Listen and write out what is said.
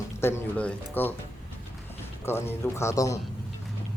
เต็มอยู่เลย ก็อันนี้ลูกค้าต้อง